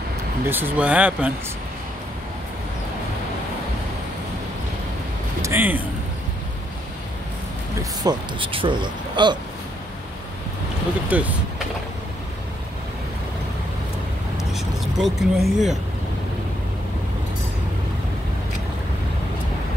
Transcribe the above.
And this is what happens. Damn. They fucked this trailer up. Look at this. This shit is broken right here.